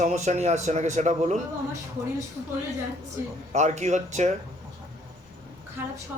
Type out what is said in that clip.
সমস্যা নিয়ে আসছেন আগে সেটা বলুন। বাবা, আমার শরীর শুকিয়ে যাচ্ছে। আর কি হচ্ছে? খারাপ।